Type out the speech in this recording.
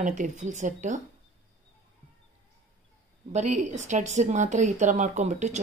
ಕಾಣುತ್ತೆ ಇದು full set. ಬರೀ ಸ್ಟಡ್ಸಿಗೆ ಮಾತ್ರ ಈ ಥರ ಮಾಡ್ಕೊಂಡ್ಬಿಟ್ಟು.